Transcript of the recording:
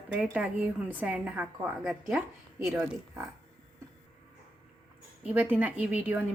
ಸಪ್ರೇಟಾಗಿ ಹುಣಸೆಹಣ್ಣು ಹಾಕೋ ಅಗತ್ಯ ಇರೋದಿಲ್ಲ. ಇವತ್ತಿನ ಈ ವಿಡಿಯೋ.